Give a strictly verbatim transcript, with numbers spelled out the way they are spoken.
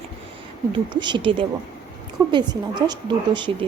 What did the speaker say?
দুটো সিটি দেব, খুব বেশি না, জাস্ট দুটো সিটি।